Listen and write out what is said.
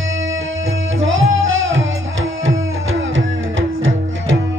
जो धावे सकळा.